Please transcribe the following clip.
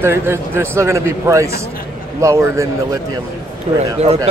They're still going to be priced lower than the lithium. Correct. They're